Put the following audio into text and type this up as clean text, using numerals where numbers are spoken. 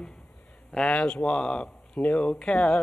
As walked Newcastle.